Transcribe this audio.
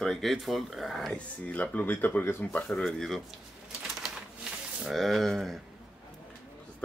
Trae gatefold. Ay, sí, la plumita porque es un pájaro herido. Ay, pues está.